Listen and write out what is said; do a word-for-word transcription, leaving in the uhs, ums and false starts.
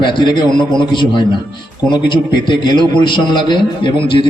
ব্যতিরেকে অন্য কোনো কিছু হয় না। কোনো কিছু পেতে গেলেও পরিশ্রম লাগে এবং যে।